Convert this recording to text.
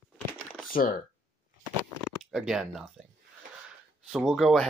Sir. Again, nothing. So we'll go ahead.